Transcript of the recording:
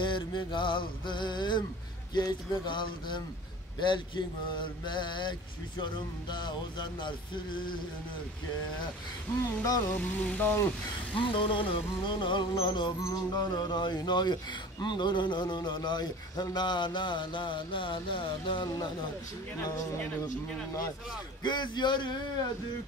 Mi kaldım, geç mi kaldım? Belki görmek şu Çorum'da ozanlar sürünür ki. Kız yürüdü.